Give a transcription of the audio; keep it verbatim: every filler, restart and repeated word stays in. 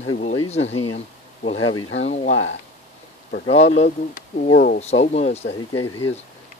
Who believes in him will have eternal life. For God loved the world so much that he gave his